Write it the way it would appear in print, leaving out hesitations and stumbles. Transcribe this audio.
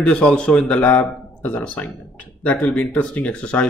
This also in the lab as an assignment. That will be interesting exercise.